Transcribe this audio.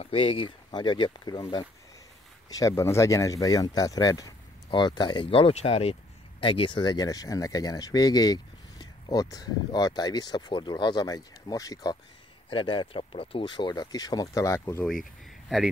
Végig, nagy a gyöp különben, és ebben az egyenesben jön, tehát Red Altáj egy galocsárét, egész az egyenes, ennek egyenes végéig, ott Altáj visszafordul, hazamegy, Mosika, Red eltrappol a túlsó oldal kis homok találkozóig,